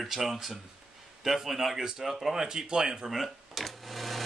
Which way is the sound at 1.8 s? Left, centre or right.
Centre.